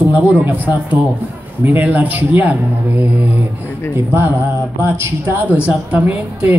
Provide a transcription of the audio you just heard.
Un lavoro che ha fatto Mirella Arcidiacono, che va citato esattamente.